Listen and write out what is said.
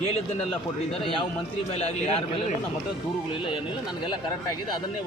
ಹೇಳಿದ್ದನ್ನೆಲ್ಲ ಕೊಟ್ಟಿದ್ದಾರೆ. ಯಾವ ಮಂತ್ರಿ ಮೇಲೆ ಆಗಲಿ, ಯಾರ ಮೇಲೂ ನಮ್ಮ ಹತ್ರ ದೂರುಗಳಿಲ್ಲ, ಏನಿಲ್ಲ. ನನಗೆಲ್ಲ ಕರೆಕ್ಟ್ ಆಗಿದೆ. ಅದನ್ನೇ.